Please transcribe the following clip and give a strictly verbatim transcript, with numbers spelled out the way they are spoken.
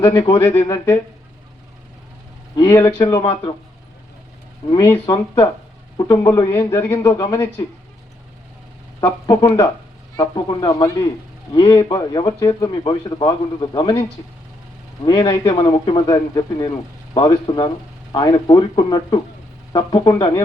అందరినీ కోరేది ఏంటంటే, ఈ ఎలక్షన్లో మాత్రం మీ సొంత కుటుంబంలో ఏం జరిగిందో గమనించి తప్పకుండా తప్పకుండా మళ్ళీ ఏ బ- ఎవరి చేతిలో మీ భవిష్యత్తు బాగుంటుందో గమనించి నేనైతే మన ముఖ్యమంత్రి అని చెప్పి నేను భావిస్తున్నాను. ఆయన కోరుకున్నట్టు తప్పకుండా నేను.